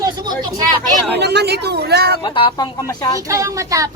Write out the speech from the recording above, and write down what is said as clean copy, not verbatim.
Sumuntok sa akin. Ano naman itulak? Matapang ka masyado. Ikaw ang matapang.